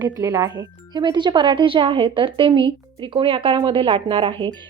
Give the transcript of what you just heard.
घेतलेला आहे. हे मेथीचे पराठे जे आहेत तर ते मी त्रिकोणी आकारामध्ये लाटणार आहे.